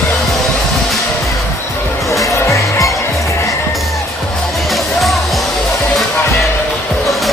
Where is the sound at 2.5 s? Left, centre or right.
Left.